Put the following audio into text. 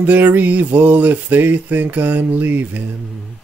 They're evil if they think I'm leaving.